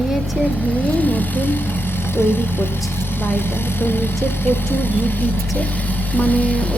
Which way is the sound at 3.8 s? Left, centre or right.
Left.